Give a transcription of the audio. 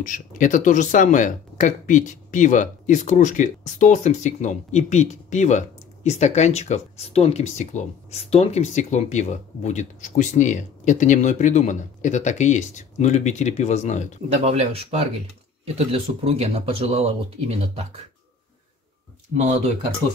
Лучше. Это то же самое, как пить пиво из кружки с толстым стеклом и пить пиво из стаканчиков с тонким стеклом. С тонким стеклом пиво будет вкуснее. Это не мной придумано, это так и есть. Но любители пива знают. Добавляю шпаргель. Это для супруги, она пожелала вот именно так. Молодой картофель.